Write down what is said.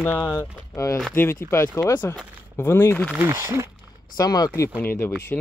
На 9,5 колесах вони йдуть вищі, саме кріплення йде вище.